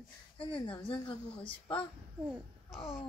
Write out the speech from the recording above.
하나 남산 가보고 싶어? 응. 어.